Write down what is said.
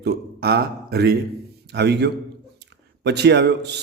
તો આ રે આવી ગયો. પછી આવ્યો.